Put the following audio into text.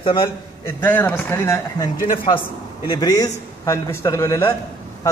اكتمل الدائرة، بس خلينا إحنا نجي نفحص البريز هل بيشتغل ولا لا.